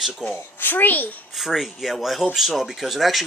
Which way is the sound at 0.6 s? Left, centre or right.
Left.